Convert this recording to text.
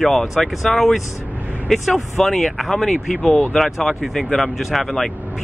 Y'all. It's like, it's not always, it's so funny how many people that I talk to think that I'm just having like